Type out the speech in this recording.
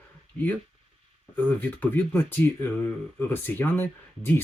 І відповідно ті росіяни дійсно.